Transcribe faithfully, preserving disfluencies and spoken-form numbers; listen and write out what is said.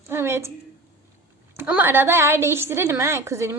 Evet. Ama arada yer değiştirelim ha. Kuzenim.